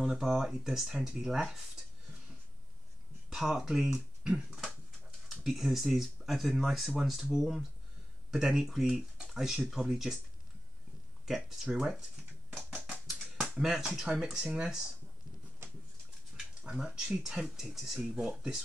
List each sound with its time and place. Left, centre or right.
0.0 s speech: centre
3.3 s speech: centre
11.2 s speech: centre
12.5 s a sound: centre
13.0 s finger snapping: centre
13.6 s speech: centre
16.6 s speech: centre